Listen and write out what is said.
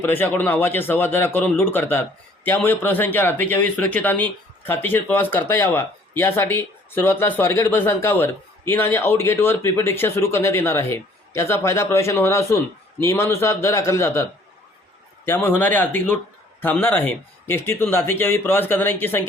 प्रवाशाकडून अवाच्या सव्वा दर करून लूट करतात. त्यामुळे प्रवाशांच्या रात्रीच्या वेळी सुरक्षित आणि खात्रीशीर प्रवास करता यावा यासाठी सुरुवातीला स्वारगेट बसस्थानकावर इन आणि आउट गेटवर प्रीपेड रिक्षा सुरू करण्यात येणार आहे. याचा फायदा प्रवाशांना होणार असून नियमानुसार दर आकारले जातात. त्यामुळे होणारी आर्थिक लूट थांबणार आहे. एसटीतून रात्रीच्या वेळी प्रवास करणाऱ्यांची संख्या.